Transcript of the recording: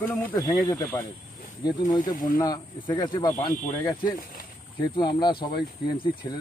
কোনো মুহূর্তে ভেঙে যেতে পারে, যেহেতু নদীতে বন্যা এসে গেছে বা বান পড়ে গেছে, সেহেতু আমরা সবাই টিএমসি ছেলে।